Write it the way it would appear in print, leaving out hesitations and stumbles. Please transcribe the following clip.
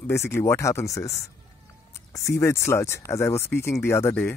Basically what happens is, sewage sludge, as I was speaking the other day